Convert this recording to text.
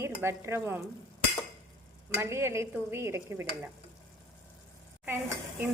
நீர் வற்றவும் மல்லி இலை தூவி இறக்கி விடலாம். ஃப்ரெண்ட்ஸ்,